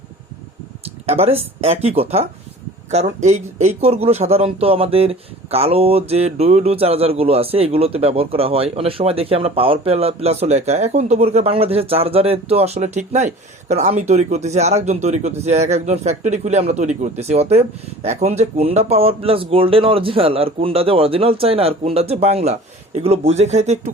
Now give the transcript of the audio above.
Average একই কথা, কারণ এই কোরগুলো সাধারণত আমাদের কালো যে ডুয়ো চার্জারগুলো আছে এগুলোতে ব্যবহার করা হয়। অনেক সময় দেখি আমরা পাওয়ার প্লাসও লেখা। এখন তো মনে করেন বাংলাদেশের চার্জারের তো আসলে ঠিক নাই, কারণ আমি তৈরি করতেছি, আর একজন তৈরি করতেছি, এক একজন ফ্যাক্টরি খুলে আমরা তৈরি করতেছি। অতএব এখন যে কোনটা power plus golden original আর কোনটা যে অরিজিনাল চাইনা আর কোনটা যে বাংলা, এগুলো বুঝে খাইতে একটু।